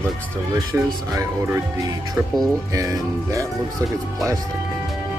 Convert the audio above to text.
Looks delicious. I ordered the triple, and that looks like it's plastic.